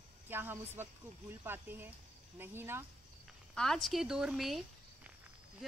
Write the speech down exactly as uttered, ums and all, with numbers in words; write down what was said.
क्या हम उस वक्त को भूल पाते हैं? नहीं ना। आज के दौर में।